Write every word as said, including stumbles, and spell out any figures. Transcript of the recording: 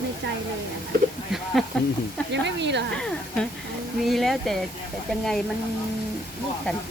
ในใจเลยอะค่ะ ยังไม่มีเหรอคะ มีแล้วแต่แต่ยังไงมัน ลูกฉัน